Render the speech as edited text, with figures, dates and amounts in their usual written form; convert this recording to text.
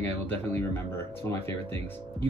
I will definitely remember. It's one of my favorite things. You